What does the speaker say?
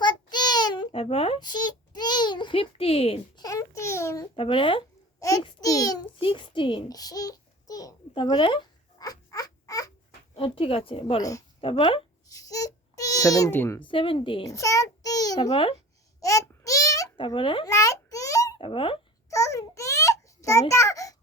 14. তারপর? 16. 15। 17. তারপরে? 16, 16। 16. তারপরে? ঠিক আছে, বলো তারপর। 16. 17. 17। 17. তারপর? 18. তারপরে? 19. তারপর? 20. তারপরে?